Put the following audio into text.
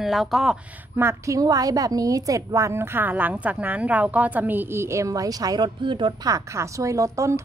แล้วก็หมักทิ้งไว้แบบนี้ 7 วันค่ะ หลังจากนั้นเราก็จะมี EM ไว้ใช้รดพืชรดผักค่ะ ช่วยลดต้น